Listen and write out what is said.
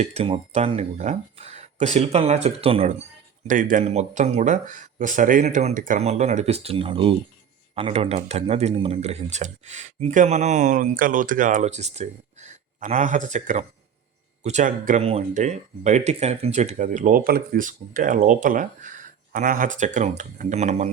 శక్తి మొత్తాన్ని కూడా ఒక శిల్పంలా చెప్తున్నాడు. అంటే దాన్ని మొత్తం కూడా ఒక సరైనటువంటి క్రమంలో నడిపిస్తున్నాడు అన్నటువంటి అర్థంగా దీన్ని మనం గ్రహించాలి. ఇంకా మనం ఇంకా లోతుగా ఆలోచిస్తే అనాహత చక్రం కుచాగ్రము అంటే బయటికి కనిపించేటి కాదు, లోపలికి తీసుకుంటే ఆ లోపల అనాహత చక్రం ఉంటుంది. అంటే మనం మొన్న